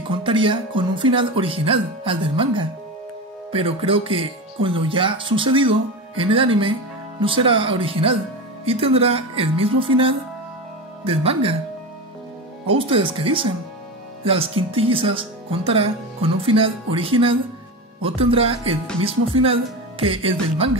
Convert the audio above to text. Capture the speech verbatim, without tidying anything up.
Contaría con un final original al del manga, pero creo que con lo ya sucedido en el anime no será original y tendrá el mismo final del manga. ¿O ustedes qué dicen? ¿Las Quintillizas contará con un final original o tendrá el mismo final que el del manga?